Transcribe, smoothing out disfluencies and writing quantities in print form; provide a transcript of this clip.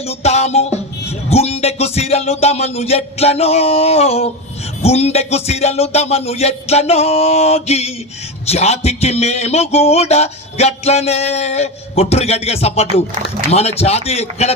తాము గుండెకు సిరలు దమను ఎట్లనో, గుండెకు సిరలు దమను ఎట్లనో, గీ జాతికి మేము కూడా గట్లనే. కొట్టురు గట్టిగా సప్పట్లు. మన జాతి ఎక్కడ